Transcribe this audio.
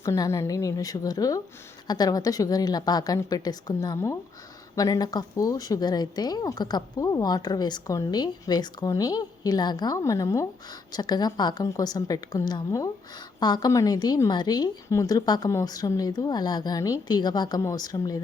తీసుకున్నానండి నేను షుగరు. ఆ తర్వాత షుగర్ ఇలా పాకానికి పెట్టేసుకుందాము. 1.5 కప్పు షుగర్ అయితే 1 కప్పు వాటర్ వేసుకోండి. వేసుకొని ఇలాగా మనము చక్కగా పాకం కోసం పెట్టుకుందాము. పాకం అనేది మరీ ముదురు పాకం అవసరం లేదు, అలాగని తీగ పాకం అవసరం లేదు.